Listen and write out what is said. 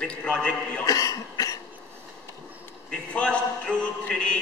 With Project Beyond, the first true 3D.